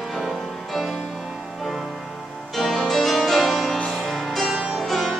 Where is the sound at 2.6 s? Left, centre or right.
Centre.